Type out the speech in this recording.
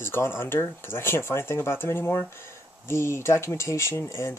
Has gone under, because I can't find anything about them anymore. The documentation and